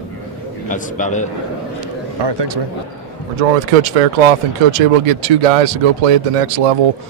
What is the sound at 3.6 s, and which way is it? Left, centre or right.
Speech, right.